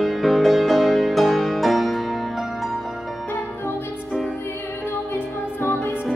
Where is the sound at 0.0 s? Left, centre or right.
Centre.